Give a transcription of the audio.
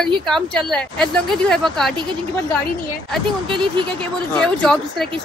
ये काम चल रहा है as long as you have a car, ठीक है। जिनके पास गाड़ी नहीं है, I think उनके लिए ठीक है कि वो जो है वो जॉब इस तरह की।